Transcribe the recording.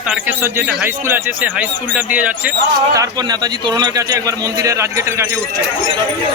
তারকেশ্বর যেটা high school আছে সেই হাই স্কুলটা দিয়ে যাচ্ছে, তারপর নেতাজি তোরণের কাছে একবার মন্দিরের রাজগেটের কাছে উঠছে।